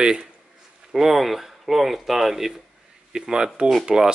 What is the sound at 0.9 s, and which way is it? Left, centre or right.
Speech, centre.